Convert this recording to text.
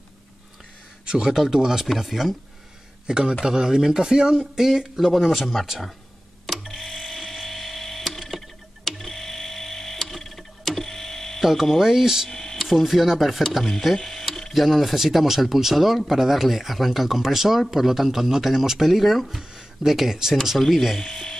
Sujeto al tubo de aspiración. He conectado la alimentación y lo ponemos en marcha. Tal como veis, funciona perfectamente. Ya no necesitamos el pulsador para darle arranque al compresor, por lo tanto no tenemos peligro de que se nos olvide.